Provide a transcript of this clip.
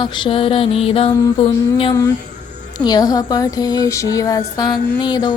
अक्षरमिदं पुण्यं यः पठे शिवसन्निधौ.